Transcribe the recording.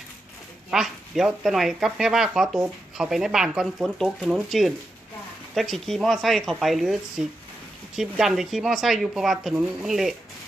ไปเดี๋ยวตะหน่อยกับแพรว่าขอตัวเข้าไปในบ้านก่อนฝนตกถนนจืด จักสิขี่มอไซค์เข้าไปหรือสิ ขี่ยันจะขี่มอไซค์อยู่เพราะว่าถนนมันเละ